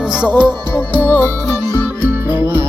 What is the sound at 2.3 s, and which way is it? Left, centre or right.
Music, right.